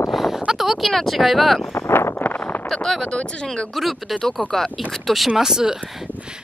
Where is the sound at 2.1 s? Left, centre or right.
Left.